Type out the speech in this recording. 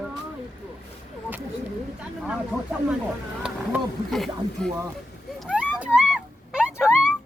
아, 저 자른 거. 그거 불빛이 안 좋아. 좋아.